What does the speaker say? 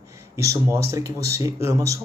Isso mostra que você ama sua